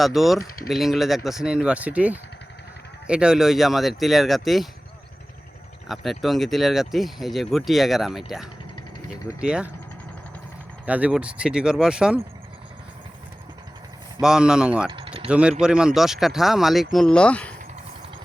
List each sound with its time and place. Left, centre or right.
0.0 s speech: centre
5.9 s speech: centre
10.8 s speech: centre
14.2 s speech: centre
14.8 s mechanisms: centre
15.3 s speech: centre